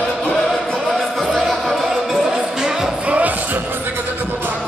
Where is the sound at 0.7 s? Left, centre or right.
Centre.